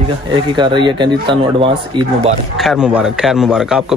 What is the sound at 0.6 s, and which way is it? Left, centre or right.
Speech, centre.